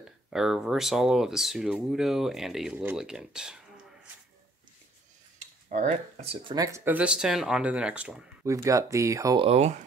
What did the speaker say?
A reverse holo of a Sudowoodo, and a Lilligant. Alright, that's it for this tin. On to the next one. We've got the Ho-Oh.